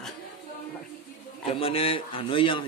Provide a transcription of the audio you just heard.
Zamane anu yang.